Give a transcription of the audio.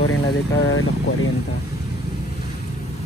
En la década de los 40.